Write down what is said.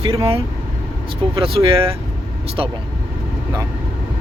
Firmą, współpracuje z tobą. No.